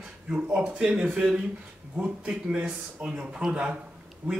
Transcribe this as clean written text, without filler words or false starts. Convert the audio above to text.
You obtain a very good thickness on your product.